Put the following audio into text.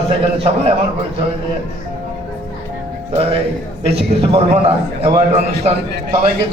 এখানে সবাই আমার পরিচয় দিয়ে, তো বেশি কিছু বলবো না। অ্যাওয়ার্ড অনুষ্ঠান সবাইকে।